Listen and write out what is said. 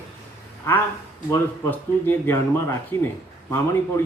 આ વસ્તુને ધ્યાનમાં રાખીને મામાની પોળ.